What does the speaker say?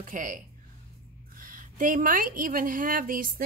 Okay. They might even have these things.